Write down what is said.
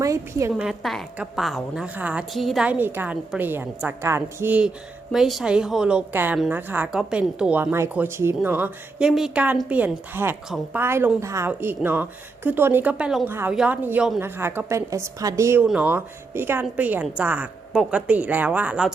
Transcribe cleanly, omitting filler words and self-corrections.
ไม่เพียงแม้แต่กระเป๋านะคะที่ได้มีการเปลี่ยนจากการที่ไม่ใช้โฮโลแกรมนะคะ ก็เป็นตัวไมโครชิปเนาะยังมีการเปลี่ยน tag ของป้ายรองเท้าอีกเนาะคือตัวนี้ก็เป็นรองเท้ายอดนิยมนะคะ ก็เป็น espadrille เนาะมีการเปลี่ยนจากปกติแล้วอะเรา